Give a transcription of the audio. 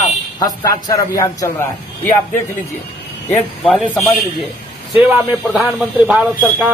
हस्ताक्षर अभियान चल रहा है। ये आप देख लीजिए, एक पहले समझ लीजिए। सेवा में प्रधानमंत्री भारत सरकार।